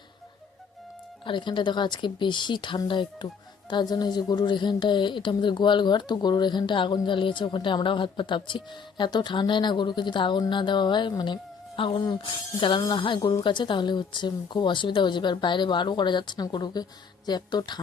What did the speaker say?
আর এখানটা দেখো আজকে বেশি ঠান্ডা একটু, তার জন্য এই যে গরুর এখানটায়, এটা আমাদের গোয়াল ঘর, তো গরুর এখানটায় আগুন জ্বালিয়েছে, ওখানটায় আমরাও হাত পা তাপছি। এত ঠান্ডায় না গরুকে যদি আগুন না দেওয়া হয়, মানে আগুন জ্বালানো না হয় গরুর কাছে, তাহলে হচ্ছে খুব অসুবিধা হয়ে যাবে। আর বাইরে বারও করা যাচ্ছে না গরুকে, যে এত ঠান্ডা।